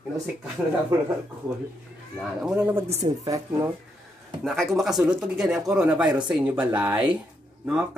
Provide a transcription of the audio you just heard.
Inusikan na namo ng alcohol. Na, amo na lang mag-disinfect, no? Na kay kung makasulod pag gani ang coronavirus sa inyo balay, no?